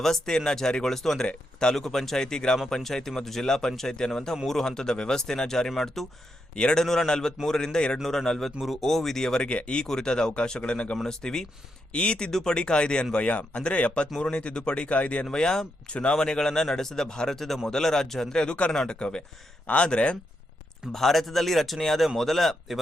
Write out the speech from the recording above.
ವ್ಯವಸ್ಥೆಯನ್ನ ಜಾರಿಗೊಳಿಸ್ತು. ಅಂದ್ರೆ ತಾಲೂಕು ಪಂಚಾಯಿತಿ, ಗ್ರಾಮ ಪಂಚಾಯಿತಿ ಮತ್ತು ಜಿಲ್ಲಾ ಪಂಚಾಯಿತಿ ಅನ್ನುವಂಥ ಮೂರು ಹಂತದ ವ್ಯವಸ್ಥೆಯನ್ನ ಜಾರಿ ಮಾಡ್ತು. 243ರಿಂದ 243 ಓ ವಿಧಿಯವರೆಗೆ ಈ ಕುರಿತಾದ ಅವಕಾಶಗಳನ್ನು ಗಮನಿಸ್ತೀವಿ. ಈ ತಿದ್ದುಪಡಿ ಕಾಯ್ದೆ ಅನ್ವಯ, ಅಂದ್ರೆ 73ನೇ ತಿದ್ದುಪಡಿ ಕಾಯ್ದೆ ಅನ್ವಯ ಚುನಾವಣೆಗಳನ್ನ ನಡೆಸಿದ ಭಾರತದ ಮೊದಲ ರಾಜ್ಯ ಅಂದ್ರೆ ಅದು ಕರ್ನಾಟಕವೇ. ಆದರೆ ಭಾರತದಲ್ಲಿ ರಚನೆಯಾದ ಮೊದಲ